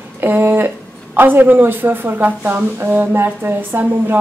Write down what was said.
Azért mondom, hogy fölforgattam, mert számomra